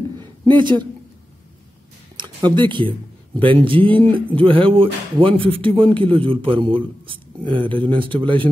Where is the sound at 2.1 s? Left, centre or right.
Centre.